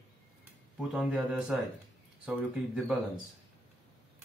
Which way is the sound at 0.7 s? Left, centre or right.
Centre.